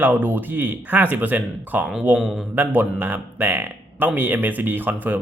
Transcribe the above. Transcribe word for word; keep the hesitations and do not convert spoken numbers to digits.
เราดูที่ ห้าสิบเปอร์เซ็นต์ของวงด้านบนนะครับ แต่ต้องมี MACD confirm.